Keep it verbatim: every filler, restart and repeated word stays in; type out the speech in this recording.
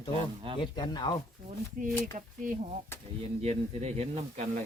ตัวเฮ็ดกันเอา ศูนย์สี่กับสี่หก ใจเย็นๆจะได้เห็นน้ำกันละ